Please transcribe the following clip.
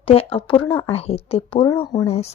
ते अपूर्ण आहे. ते पूर्ण होण्यास.